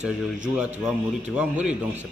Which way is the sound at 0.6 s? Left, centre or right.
Centre.